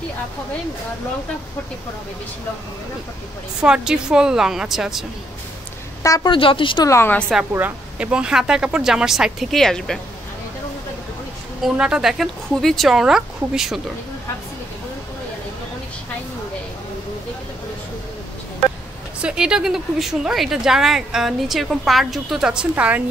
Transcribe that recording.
Up হবে, আর লংটা 44 হবে, বেশি লং হবে না, 44। 44 লং। আচ্ছা আচ্ছা, তারপরে যথেষ্ট লং আছে আপুরা, এবং হাতার কাপড় জামার সাইড থেকেই আসবে। ওড়নাটা দেখেন খুবই চওড়া, খুবই সুন্দর। সো এটাও কিন্তু খুবই সুন্দর। এটা যারা নিচে এরকম পাড় যুক্ত চাচ্ছেন তারা।